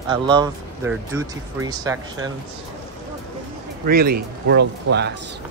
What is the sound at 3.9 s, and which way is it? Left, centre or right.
Speech, right.